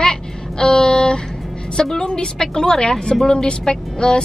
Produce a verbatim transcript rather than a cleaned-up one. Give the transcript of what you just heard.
Eh, sebelum di spek keluar ya, sebelum di spek eh,